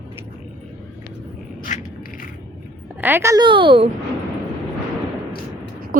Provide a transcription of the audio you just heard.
এই কালু।